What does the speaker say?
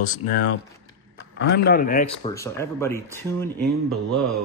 Now, I'm not an expert, so everybody tune in below.